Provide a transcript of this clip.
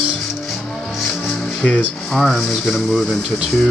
His arm is going to move into 2.